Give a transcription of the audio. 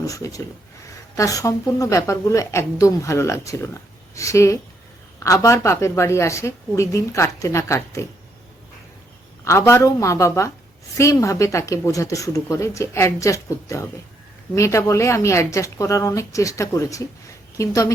হয়েছিল। তার সম্পূর্ণ ব্যাপারগুলো একদম ভালো লাগছিল না। সে আবার বাপের বাড়ি আসে 20 দিন কাটতে না কাটতে। আবারও মা বাবা সেমভাবে তাকে বোঝাতে শুরু করে যে অ্যাডজাস্ট করতে হবে। মেয়েটা বলে, আমি অ্যাডজাস্ট করার অনেক চেষ্টা করেছি, কিন্তু আমি